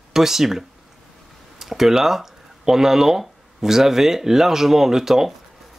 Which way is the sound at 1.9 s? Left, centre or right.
Centre.